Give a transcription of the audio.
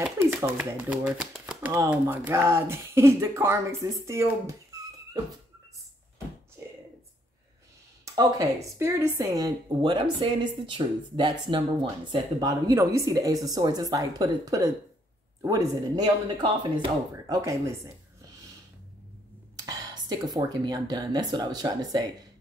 Please close that door. Oh my God. The karmics is still. Okay, Spirit is saying what I'm saying is the truth. That's number one. It's at the bottom. You know, you see the Ace of Swords. It's like put a, what is it? A nail in the coffin is over. Okay, listen. Stick a fork in me. I'm done. That's what I was trying to say.